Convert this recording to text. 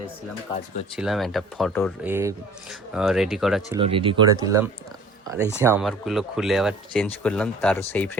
এসেছিলাম, কাজ করছিলাম, একটা ফটোর রেডি করা ছিল, রেডি করে দিলাম। আর এই যে আমারগুলো খুলে আবার চেঞ্জ করলাম, তার সেই।